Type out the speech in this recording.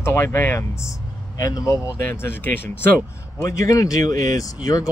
The white vans and the mobile dance education. So what you're going to do is you're